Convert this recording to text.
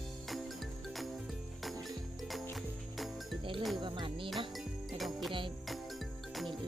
ปิดได้เลยประมาณนี้นะไม่ต้องปิดได้ มิด